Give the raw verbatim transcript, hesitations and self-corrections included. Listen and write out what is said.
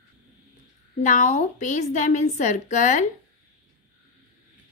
Now paste them in circle.